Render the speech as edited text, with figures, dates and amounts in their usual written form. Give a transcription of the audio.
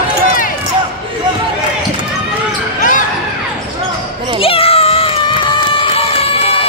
Yeah!